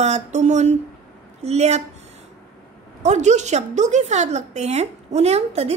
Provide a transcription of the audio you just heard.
तुमुन, ल्यप। और जो शब्दों के साथ लगते हैं उन्हें हम तद्धित।